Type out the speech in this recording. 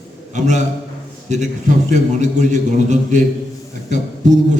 আমরা যেটাকে সবসময় মনে করি যে গণতন্ত্রের একটা পূর্ব।